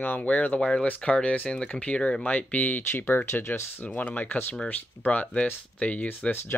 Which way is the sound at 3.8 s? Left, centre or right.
Left.